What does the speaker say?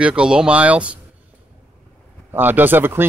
Vehicle, low miles. Does have a clean